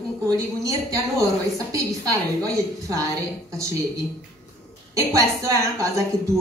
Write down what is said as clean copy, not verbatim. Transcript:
Comunque volevi unirti a loro e sapevi fare, avevi voglia di fare, facevi. E questa è una cosa che tu